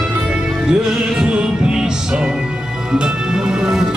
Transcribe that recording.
Dieu Tout-Puissant.